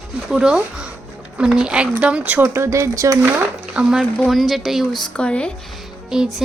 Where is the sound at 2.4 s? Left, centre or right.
Right.